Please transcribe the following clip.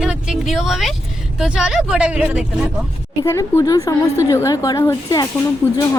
হচ্ছে গৃহপ্রবেশ। তো চলো গোটা ভিডিওটা দেখতে থাকো। এখানে পুজোর সমস্ত জোগাড় করা হচ্ছে, এখনো পুজো।